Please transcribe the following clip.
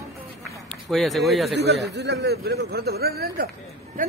গৈ আছে, গৈ আছে, গৈ আছে।